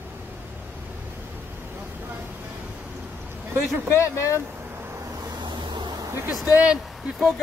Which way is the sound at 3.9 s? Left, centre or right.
Left.